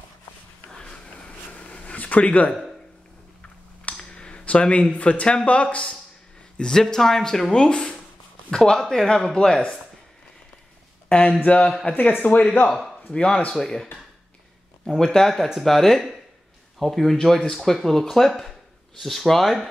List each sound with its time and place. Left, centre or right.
0.7 s a sound: centre
3.9 s a sound: centre
4.9 s speech: left
6.6 s speech: centre
11.1 s speech: left
12.6 s speech: centre
13.1 s speech: centre
15.1 s speech: centre